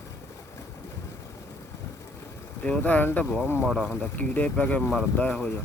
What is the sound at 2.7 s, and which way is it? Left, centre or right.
Speech, centre.